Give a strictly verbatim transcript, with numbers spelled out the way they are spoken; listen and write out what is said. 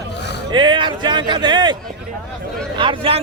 ए, अरे जांग का दे, अरे जांग.